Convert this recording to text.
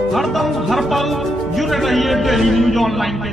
हरदम हर पल जुड़े रहिए daily news online के।